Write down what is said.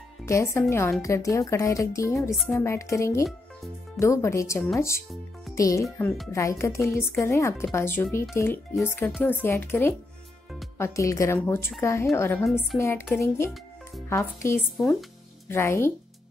Gas हमने on कर दिया और कढ़ाई रख दी है और इसमें हम ऐड करेंगे 2 बड़े चम्मच तेल। हम राई का तेल यूज़ कर रहे हैं, आपके पास जो भी तेल यूज़ करते हो उसे ऐड करें। और तेल गर्म हो चुका है और अब हम इसमें ऐड करेंगे ½ टी स्पून राई।